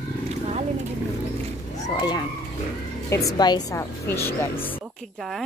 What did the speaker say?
So, ayan. Let's buy sa fish, guys. Okay, guys.